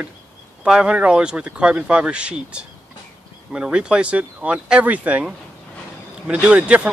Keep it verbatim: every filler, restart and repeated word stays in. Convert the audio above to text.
five hundred dollars worth of carbon fiber sheet. I'm gonna replace it on everything. I'm gonna do it a different